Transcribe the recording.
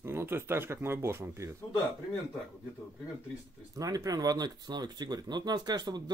Ну, то есть так же, как мой Bosch, он пилит. Ну да, примерно так, вот где-то примерно 300-300. Ну, они примерно в одной ценовой категории. Но вот надо сказать, что